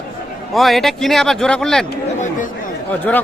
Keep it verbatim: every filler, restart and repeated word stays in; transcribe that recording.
ও, এটা কিনে আবার জোড়া করলেন? ও, জোড়া।